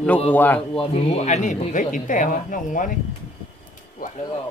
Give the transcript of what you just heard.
ลูกวัว อันนี้ผมเคยกิ๋นแต่ว่าน้องงัวนี่ แล้วก็